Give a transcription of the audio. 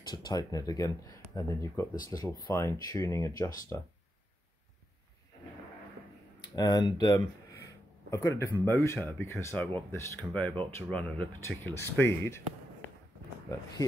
To tighten it again, and then you've got this little fine tuning adjuster. And I've got a different motor because I want this conveyor belt to run at a particular speed. But here